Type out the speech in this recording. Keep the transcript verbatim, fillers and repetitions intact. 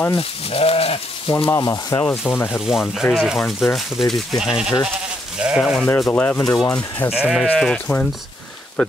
One, one mama. That was the one that had one crazy horns there. The baby's behind her. That one there, the lavender one, has some nice little twins. But